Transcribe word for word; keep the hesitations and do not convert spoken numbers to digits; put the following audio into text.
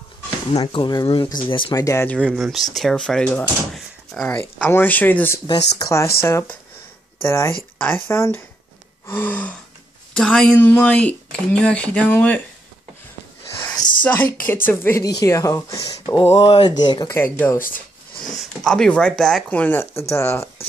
I'm not going to my room because that's my dad's room. I'm terrified to go out. Alright, I want to show you this best class setup that I, I found. Dying Light! Can you actually download it? Psych, it's a video. Oh, dick. Okay, Ghost. I'll be right back when the, the